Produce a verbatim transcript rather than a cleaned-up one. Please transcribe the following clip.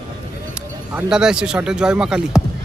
আন্ডা এসছে শটে জয় মা কালী।